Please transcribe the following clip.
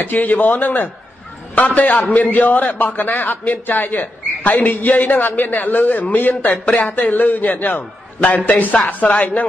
ជាចីវរហ្នឹងណា អត់ទេ អត់មានយកទេ បោះកណាអត់មានចែកទេ ហើយនិយាយហ្នឹងអត់មានអ្នកលឺទេ មានតែព្រះទេលឺញាតិញោម ដែលទេសៈស្រែកហ្នឹង។